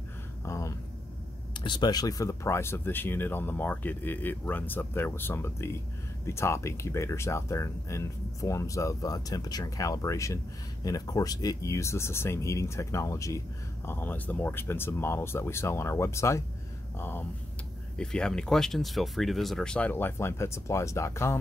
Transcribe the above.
Especially for the price of this unit on the market, it runs up there with some of the top incubators out there in forms of temperature and calibration. And of course, it uses the same heating technology as the more expensive models that we sell on our website. If you have any questions, feel free to visit our site at lifelinepetsupplies.com.